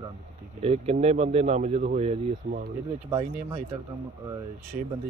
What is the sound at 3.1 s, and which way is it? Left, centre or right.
Speech, centre.